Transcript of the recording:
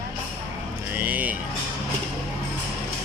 นี่